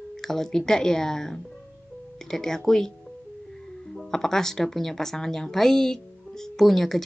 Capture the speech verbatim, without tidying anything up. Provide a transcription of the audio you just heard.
Kalau tidak ya tidak diakui. Apakah sudah punya pasangan yang baik, punya gaji.